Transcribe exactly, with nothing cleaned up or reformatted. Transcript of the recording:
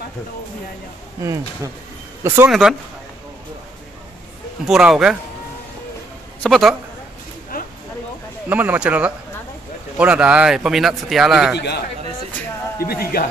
Hmm. Lesung ya tuan? Empurau ke? Siapa tu? Nama nama channel tak? Oh nadai, peminat setia lah. T V tiga. T V tiga.